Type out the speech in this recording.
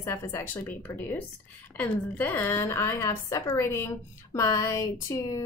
is actually being produced. And then I have separating my two